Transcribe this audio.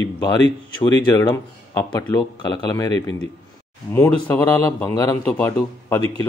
భారీ చోరీ జరగడం అప్పట్లో కలకలమే రేపింది. 3 సవరాల బంగారంతో పాటు 10 కిలోల.